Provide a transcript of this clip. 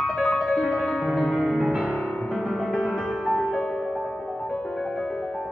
(no speech)